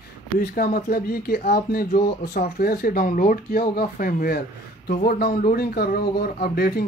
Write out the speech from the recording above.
तो इसका मतलब ये कि आपने जो सॉफ्टवेयर से डाउनलोड किया होगा फर्मवेयर, तो वो डाउनलोडिंग कर रहा होगा और अपडेटिंग।